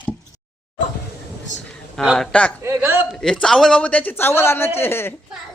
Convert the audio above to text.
हा, टाक. हे चावल बाबू, त्याची चावल आणायचे.